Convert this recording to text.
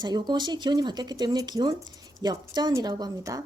자, 요것이 기온이 바뀌었기 때문에 기온 역전이라고 합니다.